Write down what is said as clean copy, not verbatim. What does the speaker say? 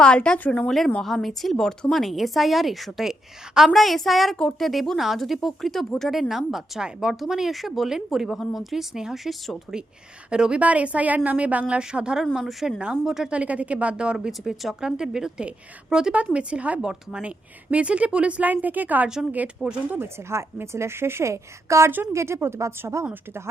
পাল্টা তৃণমূলের মহামিছিল বর্ধমানে এসআইআর ইস্যুতে। আমরা এসআইআর করতে দেব না যদি প্রকৃত ভোটারের নাম বাদ যায়, বর্ধমানে এসে বললেন পরিবহন মন্ত্রী স্নেহাশিস চৌধুরী। রবিবার এসআইআর নামে বাংলার সাধারণ মানুষের নাম ভোটার তালিকা থেকে বাদ দেওয়ার বিজেপির চক্রান্তের বিরুদ্ধে প্রতিবাদ মিছিল হয় বর্ধমানে। মিছিলটি পুলিশ লাইন থেকে কার্জন গেট পর্যন্ত মিছিল হয়। মিছিলের শেষে কার্জন গেটে প্রতিবাদ সভা অনুষ্ঠিত হয়।